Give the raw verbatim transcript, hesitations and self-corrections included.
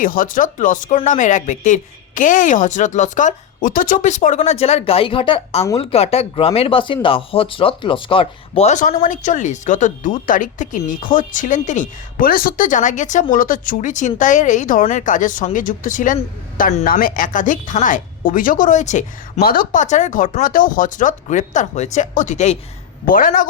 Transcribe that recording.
হজরত লস্কর নামের এক ব্যক্তির। কে এই হজরত লস্কর? উত্তর চব্বিশ পরগনা জেলার গাইঘাটার আঙুলকাটা গ্রামের বাসিন্দা হজরত লস্কর, বয়স আনুমানিক চল্লিশ। গত দু তারিখ থেকে নিখোঁজ ছিলেন তিনি। পুলিশ সূত্রে জানা গিয়েছে, মূলত চুরি ছিনতাইয়ের এই ধরনের কাজের সঙ্গে যুক্ত ছিলেন। তার নামে একাধিক থানায় অভিযোগও রয়েছে। মাদক পাচারের ঘটনাতেও হজরত গ্রেপ্তার হয়েছে অতীতেই। বরানগর।